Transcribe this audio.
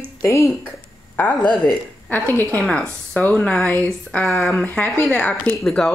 Think? I love it. I think it came out so nice. I'm happy that I picked the gold.